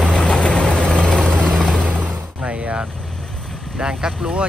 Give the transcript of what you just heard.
Này đang cắt lúa.